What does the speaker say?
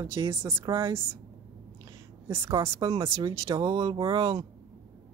Of Jesus Christ. This gospel must reach the whole world.